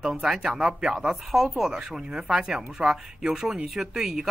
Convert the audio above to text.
等咱讲到表的操作的时候，你会发现我们说有时候你去对一个。